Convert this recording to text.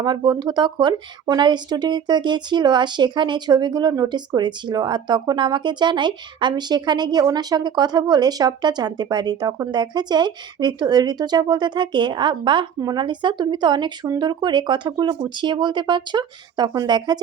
আমার বন্ধু তখন ওনার স্টুডিওতে গিয়েছিল আর সেখানে ছবিগুলো নোটিস করেছিল আর তখন আমাকে জানায়। আমি সেখানে গিয়ে ওনার সঙ্গে কথা বলে সবটা জানতে পারি। তখন দেখা যায় ঋতুজা বলতে থাকে, বাহ মোনালিসা, তুমি তো অনেক সুন্দর করে কথাগুলো গুছিয়ে বলতে পারছো। তখন দেখা যায়।